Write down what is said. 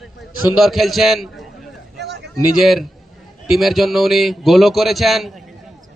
সুন্দর খেলছেন, নিজের টিমের জন্য উনি গোলও করেছেন।